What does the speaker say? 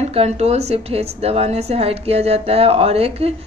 Control shift H दबाने से hide किया जाता है और एक।